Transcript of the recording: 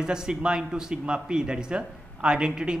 Is the sigma into sigma p, that is the identity.